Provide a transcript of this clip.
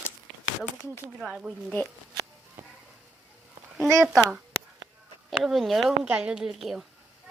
러브킹 TV로 알고 있는데 안 되겠다. 여러분, 여러분께 알려드릴게요.